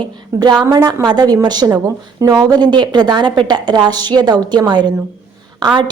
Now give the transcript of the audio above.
ബ്രാഹ്മണ മതവിമർശനവും നോവലിന്റെ പ്രധാനപ്പെട്ട രാഷ്ട്രീയ ദൗത്യമായിരുന്നു.